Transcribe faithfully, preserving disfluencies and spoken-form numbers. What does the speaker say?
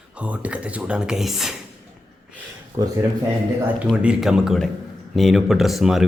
ഹോട്ടുക്കത്തെ ചൂടാണ് ഗൈസ്. കുറച്ച് നേരം ഫാനിന്റെ കാറ്റ് കൊണ്ടിരിക്കാം നമുക്കിവിടെ. നീനിപ്പോൾ ഡ്രസ്സ് മാറി.